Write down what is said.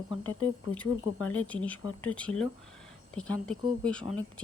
ওখানটাতেও প্রচুর গোপালের জিনিসপত্র ছিল, সেখান থেকেও বেশ অনেক।